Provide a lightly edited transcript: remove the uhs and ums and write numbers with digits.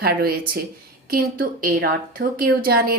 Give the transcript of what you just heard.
রয়েছে, কিন্তু এর অর্থ কেউ জানে।